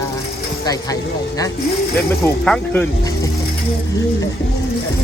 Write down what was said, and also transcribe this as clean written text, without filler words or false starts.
ใส่ไข่ด้วยนะ เล่นไม่ถูกทั้งคืน